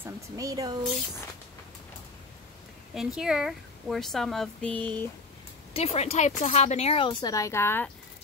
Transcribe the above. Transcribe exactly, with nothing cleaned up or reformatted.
Some tomatoes. And here were some of the different types of habaneros that I got.